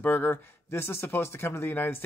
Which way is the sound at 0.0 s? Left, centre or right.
Left.